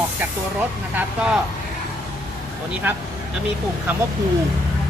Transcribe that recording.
ออกจากตัวรถนะครับก็ ตัวนี้ครับจะมีปุ่มคำว่า pull.